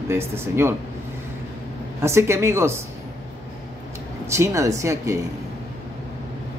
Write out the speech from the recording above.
De este señor. Así que, amigos, China decía que